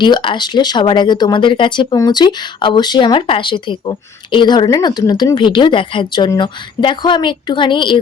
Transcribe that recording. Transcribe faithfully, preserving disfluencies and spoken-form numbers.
আসলে সবার আগে তোমাদের কাছে পৌঁছই। অবশ্যই আমার পাশে থেকো এই ধরনের নতুন নতুন ভিডিও দেখার জন্য। দেখো, আমি একটুখানি।